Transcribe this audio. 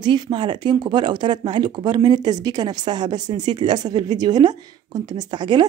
أضيف معلقتين كبار أو 3 معالق كبار من التسبيكه نفسها، بس نسيت للأسف الفيديو هنا، كنت مستعجلة.